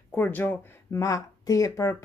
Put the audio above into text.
Kurgjo ma tepër.